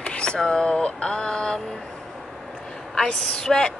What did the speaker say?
So, I sweat.